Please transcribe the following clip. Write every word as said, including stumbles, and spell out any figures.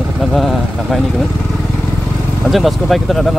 Naba namai ni gemen. Anjing basko bike kita ada.